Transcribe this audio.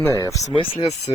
Не, в смысле з.